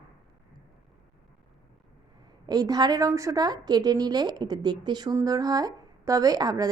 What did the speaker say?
এই ধারের অংশটা কেটে নিলে এটা দেখতে সুন্দর হয়, তবে আপনাদের।